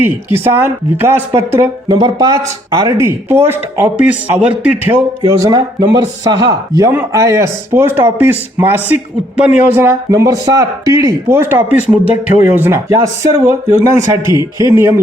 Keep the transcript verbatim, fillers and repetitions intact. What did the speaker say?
किसान विकास पत्र. नंबर पाच, R D, post office आवर्ती ठेव योजना. नंबर सहा, M I S, post office मासिक उत्पन्न योजना. नंबर सात, T D, post office मुदत ठेव योजना. या सर्व योजनांसाठी हे नियम.